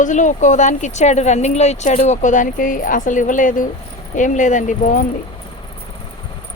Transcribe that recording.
రోజులు ఒక్కో దానికి ఇచ్చాడు, రన్నింగ్లో ఇచ్చాడు, ఒక్కో దానికి అసలు ఇవ్వలేదు. ఏం లేదండి, బాగుంది.